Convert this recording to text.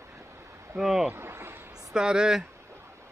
No, stare.